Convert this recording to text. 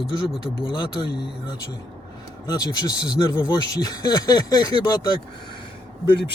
Dużo, bo to było lato i raczej wszyscy z nerwowości chyba tak byli.